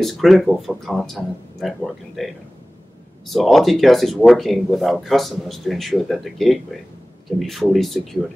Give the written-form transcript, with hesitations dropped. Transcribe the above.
Is critical for content, network, and data. So Alticast is working with our customers to ensure that the gateway can be fully secured